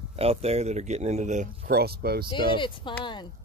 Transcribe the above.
out there that are getting into the crossbow stuff. Dude, it's fun.